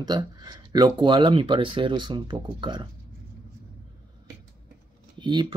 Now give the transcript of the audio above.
Lo cual a mi parecer es un poco caro. Y